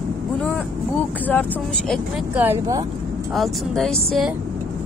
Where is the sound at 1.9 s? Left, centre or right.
Centre.